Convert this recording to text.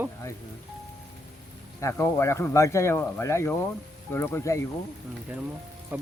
Ay, ako, wala akong bayad sa'yo. Wala yun. Tulong ko sa iyo. Ganun mo.